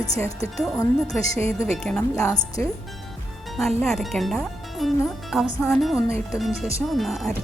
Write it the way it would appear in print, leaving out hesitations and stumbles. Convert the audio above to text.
ചേർത്തിട്ട് ഒന്ന് ക്രഷ് ചെയ്ത് വെക്കണം. ലാസ്റ്റ് നല്ല അരയ്ക്കണ്ട, ഒന്ന് അവസാനം ഒന്ന് ഇട്ടതിന് ശേഷം ഒന്ന്.